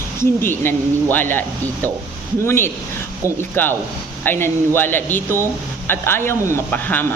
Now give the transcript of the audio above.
Hindi naniniwala dito. Ngunit kung ikaw ay naniniwala dito at ayaw mong mapahamak,